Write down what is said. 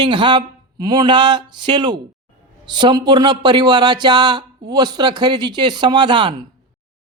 Hub, मोंढा, सेलू. संपूर्ण परिवाराच्या वस्त्र खरेदीचे समाधान.